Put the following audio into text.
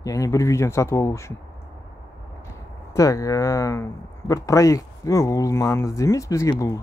Яғни бір видеоны сатып алу үшін. Так, бір проект, ол маңызды емес бізге бұл.